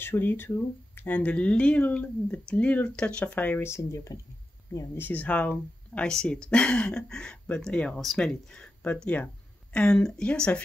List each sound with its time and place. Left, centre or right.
0.0 s speech: left
3.6 s speech: left
4.9 s speech: left